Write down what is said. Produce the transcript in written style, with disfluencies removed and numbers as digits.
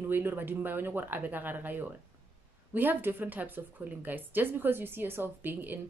Way le gore badimo ba yone gore a be ka gare ga yona. We have different types of calling, guys. Just because you see yourself being in